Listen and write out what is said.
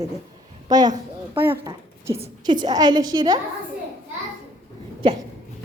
Bayaq keç, keç, əyləş yerə. Gəl.